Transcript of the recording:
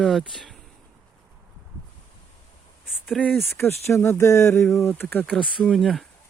Стрийська ще на дереві, така красуня.